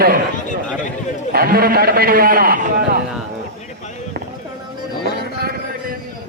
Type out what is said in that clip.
అందరూ తాడబయట వాళ్ళ.